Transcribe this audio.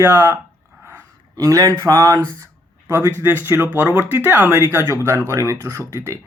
England, France প্রভৃতি দেশ ছিল। পরবর্তীতে আমেরিকা যোগদান করে মিত্রশক্তিতে।